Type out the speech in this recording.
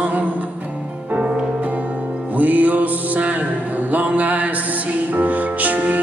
We all sang along, I see trees.